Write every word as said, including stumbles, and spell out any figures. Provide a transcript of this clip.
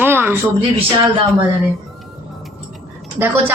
সবজির বিশাল দাম বাজারে। দেখো।